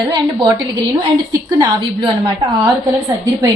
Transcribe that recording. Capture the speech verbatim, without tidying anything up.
And bottle green and thick navy blue అనమాట. ఆరు colours అదిరిపోయి.